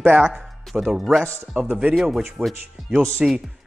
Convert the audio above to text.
Back for the rest of the video, which you'll see.